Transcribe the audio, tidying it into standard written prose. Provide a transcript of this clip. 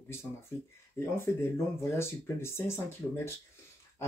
En Afrique. Et on fait des longs voyages sur près de 500 km.